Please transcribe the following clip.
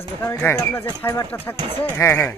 কারণ আপনার যে ফাইবারটা থাকতেছে, হ্যাঁ হ্যাঁ।